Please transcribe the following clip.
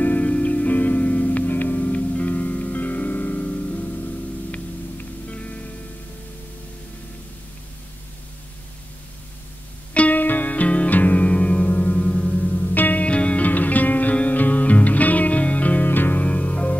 (no speech)